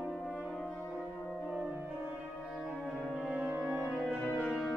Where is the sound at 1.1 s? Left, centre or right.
Centre.